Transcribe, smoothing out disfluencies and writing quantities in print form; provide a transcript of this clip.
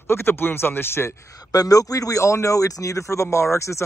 Look at the blooms on this shit. But milkweed, we all know it's needed for the monarchs. It's a